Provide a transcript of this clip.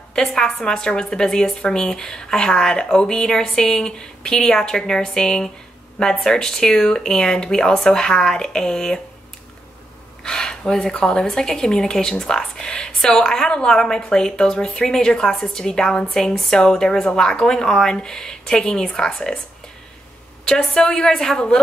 This past semester was the busiest for me. I had OB nursing, pediatric nursing, MedSurg 2, and we also had a, what is it called? It was like a communications class. So I had a lot on my plate. Those were three major classes to be balancing, so there was a lot going on taking these classes. Just so you guys have a little